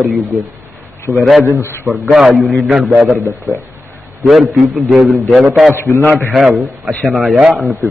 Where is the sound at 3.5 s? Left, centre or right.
Right.